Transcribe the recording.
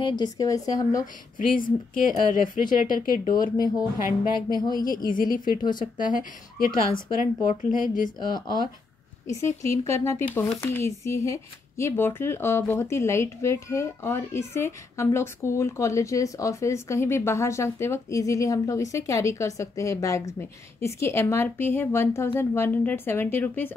है, जिसके वजह से हम लोग फ्रिज के रेफ्रिजरेटर के डोर में हो, हैंडबैग में हो, ये इजीली फिट हो सकता है। ये ट्रांसपेरेंट बॉटल है और इसे क्लीन करना भी बहुत ही इजी है। ये बॉटल बहुत ही लाइट वेट है और इसे हम लोग school, colleges, office कहीं भी बाहर जाते वक्त इजीली हम लोग इसे कैरी कर सकते हैं बैग्स में। इसकी MRP है 1170 रुपीज़।